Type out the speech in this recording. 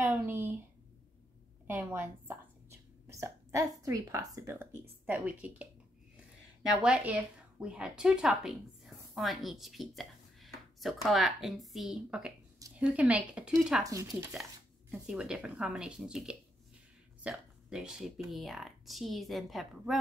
Pepperoni, and one sausage. So that's three possibilities that we could get. Now, what if we had two toppings on each pizza? So call out and see, okay, who can make a two topping pizza and see what different combinations you get. So there should be cheese and pepperoni.